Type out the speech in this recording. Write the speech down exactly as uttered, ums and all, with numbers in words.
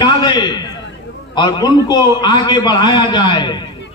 निकाले और उनको आगे बढ़ाया जाए।